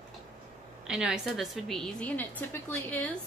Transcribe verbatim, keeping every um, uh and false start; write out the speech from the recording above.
I know I said this would be easy, and it typically is.